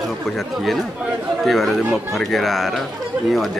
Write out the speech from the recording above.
पैसा थिएन, त्यही भएर चाहिँ म फर्केर आएर यहीँ।